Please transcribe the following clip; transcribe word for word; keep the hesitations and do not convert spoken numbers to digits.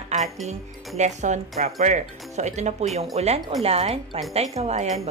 Ating lesson proper. So, ito na po yung ulan-ulan, pantay kawayan,